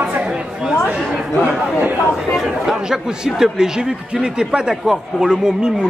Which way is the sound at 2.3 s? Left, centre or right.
Centre.